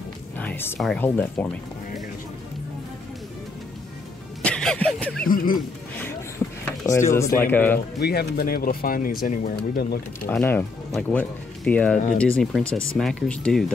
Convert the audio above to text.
Nice. All right, hold that for me. All right, I got you. What is this, like a... We haven't been able to find these anywhere, and we've been looking for them. I know. Like what? The Disney Princess Smackers? Dude,